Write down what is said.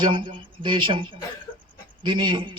దేశం దీని.